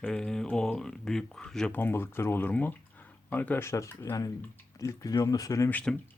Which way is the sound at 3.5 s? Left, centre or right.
Left.